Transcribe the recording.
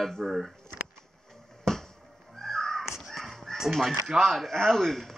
Ever. Oh my god, Alan!